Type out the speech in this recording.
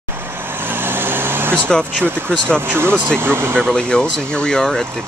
Christophe Choo at the Christophe Choo Real Estate Group in Beverly Hills, and here we are at the